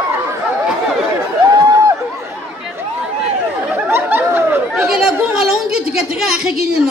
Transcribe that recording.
Ikela kungu lo ungikeu ticket ghi akhe kini no.